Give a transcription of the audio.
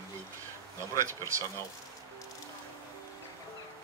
Был набрать персонал.